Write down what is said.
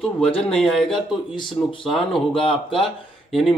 वजन नहीं आएगा तो इस नुकसान होगा आपका, यानी।